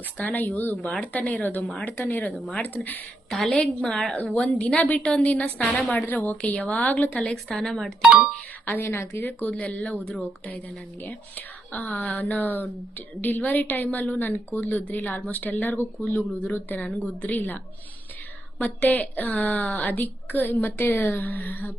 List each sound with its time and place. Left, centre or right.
0.2 s a woman's voice: left
1.6 s a woman's voice: centre
2.0 s a woman's voice: left
3.2 s a woman's voice: centre
4.4 s a woman's voice: left
7.5 s a woman's voice: centre
8.6 s a woman's voice: left
9.6 s a woman's voice: left
18.6 s a woman's voice: left